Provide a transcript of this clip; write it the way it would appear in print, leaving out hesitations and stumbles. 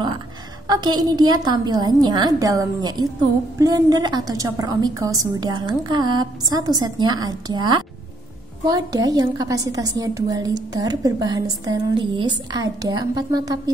Oke, ini dia tampilannya. Dalamnya itu blender atau chopper Omiko sudah lengkap. Satu setnya ada wadah yang kapasitasnya 2 liter berbahan stainless, ada 4 mata.